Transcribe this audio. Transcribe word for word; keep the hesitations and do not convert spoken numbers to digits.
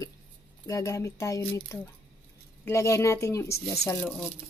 Gagamit tayo nito. Ilagay natin yung isda sa loob.